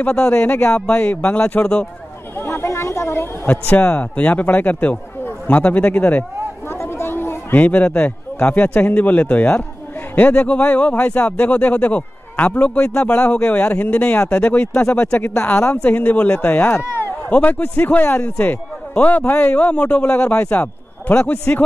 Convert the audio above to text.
बता रहे हैं ना कि आप भाई बांग्ला छोड़ दो। यहाँ पे नानी का घर है। अच्छा, तो यहाँ पे पढ़ाई करते हो? माता पिता किधर है? माता पिता यहीं है। यहीं पे रहता है। काफ़ी अच्छा हिंदी बोल लेते हो यार। ये देखो भाई, ओ भाई साहब देखो देखो देखो, आप लोग को इतना बड़ा हो गए हो यार, हिंदी नहीं आता है। देखो इतना सा बच्चा कितना आराम से हिंदी बोल लेता है यार। ओ भाई कुछ सीखो यार इनसे। ओ भाई, ओ मोटो ब्लॉगर भाई साहब, थोड़ा कुछ सीखो।